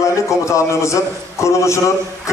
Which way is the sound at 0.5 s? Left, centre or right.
Left.